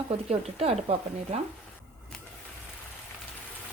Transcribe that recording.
கொதிக்க விட்டுட்டு அடுப்பு ஆஃப் பண்ணிடலாம்.